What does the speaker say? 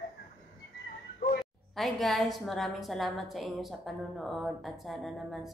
Hi guys! Maraming salamat sa inyo sa panonood at sana naman.